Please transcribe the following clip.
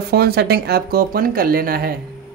Phone setting app को open कर लेना है।